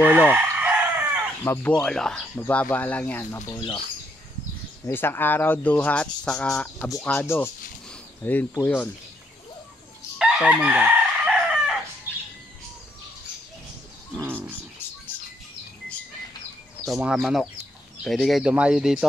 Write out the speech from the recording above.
Mabolo. Mabolo. Mababa lang yan, mabolo. May isang araw, duhat, saka avocado. Ayun po yun. Ito mangga. Ito mga manok. Pwede kayo dumayo dito.